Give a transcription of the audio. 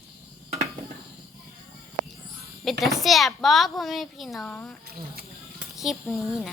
เป็นตาแซ่บบ่พ่อแม่พี่น้อง คลิปนี้นะ